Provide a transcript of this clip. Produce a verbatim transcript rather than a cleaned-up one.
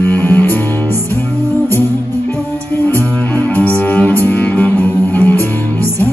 Slow and what you.